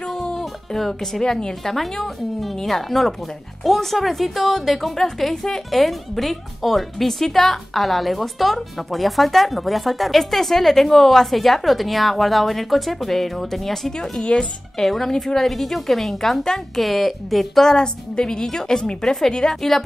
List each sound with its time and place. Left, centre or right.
0.1 s music: centre
1.6 s a woman's voice: centre
5.7 s speech: centre
14.2 s speech: left
14.8 s a woman's voice: centre
17.6 s a woman's voice: centre